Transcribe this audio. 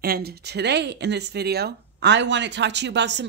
And today in this video, I want to talk to you about some